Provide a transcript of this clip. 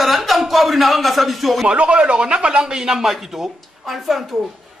N tan kɔbiri naxan kasabi soxi ma lɔxɔ yo lɔxɔ, na fa lanxi nan ma ki to. Alpha nto.